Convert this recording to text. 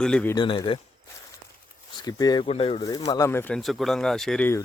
వీడియోని అయితే స్కిప్ చేయకుండా చూడుర్రి, మళ్ళీ మీ ఫ్రెండ్స్కి కూడా షేర్ చేయుర్రి.